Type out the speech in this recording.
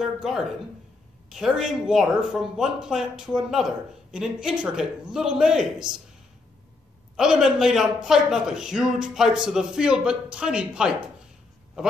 Their garden, carrying water from one plant to another in an intricate little maze. Other men lay down pipe, not the huge pipes of the field, but tiny pipe, about